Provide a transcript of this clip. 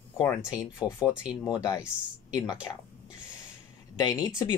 Quarantine for 14 more days in Macau. They need to be